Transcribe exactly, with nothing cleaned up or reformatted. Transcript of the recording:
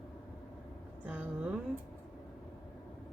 그 다음.